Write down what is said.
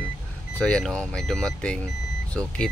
So yan o, may dumating. So